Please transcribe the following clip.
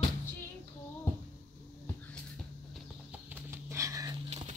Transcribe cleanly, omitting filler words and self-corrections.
Chico.